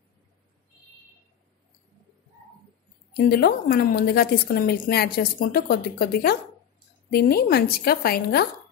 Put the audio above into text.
ఇందులో మనం ముందుగా తీసుకున్న మిల్క్ని యాడ్ చేసుకుంటూ కొద్ది కొద్దిగా దీన్ని మంచిగా ఫైన్గా